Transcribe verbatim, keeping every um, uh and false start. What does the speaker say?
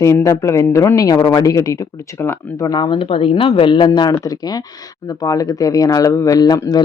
சேர்ந்தாப்புல வெந்துடும். நீங்கள் அப்புறம் வடிகட்டிட்டு குடிச்சிக்கலாம். இப்போ நான் வந்து பார்த்திங்கன்னா வெல்லம் தான் எடுத்திருக்கேன். அந்த பாலுக்கு தேவையான அளவு வெல்லம்.